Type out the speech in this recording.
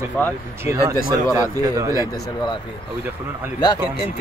بالهندسة الوراثية، بالهندسة الوراثية أو يدخلون على. لكن انت.